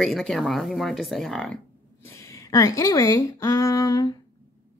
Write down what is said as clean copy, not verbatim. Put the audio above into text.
In the camera. He wanted to say hi. All right. Anyway,